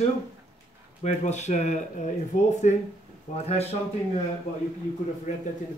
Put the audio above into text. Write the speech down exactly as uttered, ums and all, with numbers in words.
Where it was uh, uh, involved in. Well, it has something, uh, well, you, you could have read that in the